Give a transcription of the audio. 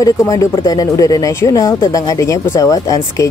Komando Pertahanan Udara Nasional tentang adanya pesawat unscheduled.